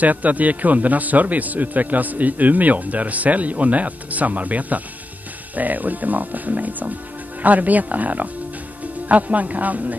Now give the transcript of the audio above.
Sätt att ge kunderna service utvecklas i Umeå där sälj och nät samarbetar. Det är ultimata för mig som arbetar här då. Att man kan